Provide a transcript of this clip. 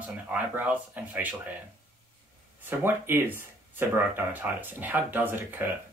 On the eyebrows and facial hair. So what is seborrhoeic dermatitis and how does it occur?